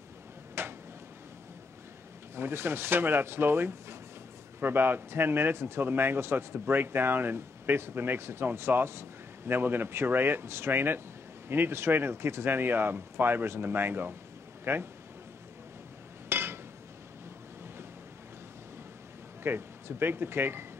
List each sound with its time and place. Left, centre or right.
0.6 s tick-tock: right
2.3 s speech: right
16.3 s hammer: right
19.4 s speech: right